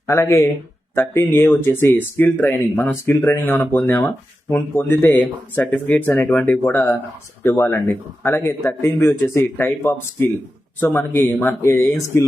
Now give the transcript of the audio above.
అలాగే 13A వచ్చేసి skill training. మనం స్కిల్ ట్రైనింగ్ ఏమైనా పొందామా? పొందితే సర్టిఫికేట్స్ అనేటువంటివి కూడా ఇవ్వాలండి. అలాగే 13B వచ్చేసి type of skill. So మనకి ఏం స్కిల్.